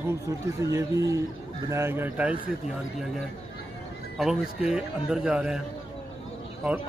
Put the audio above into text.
खूबसूरती से ये भी बनाया गया है, टाइल्स से तैयार किया गया है। अब हम इसके अंदर जा रहे हैं और।